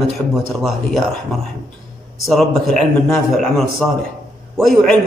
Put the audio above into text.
تحب وترضاه لي يا أرحم الراحمين. اسأل ربك العلم النافع والعمل الصالح، وأي علم.